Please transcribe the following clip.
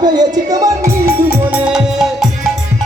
পেয়েছি তোমার নিধুবনে।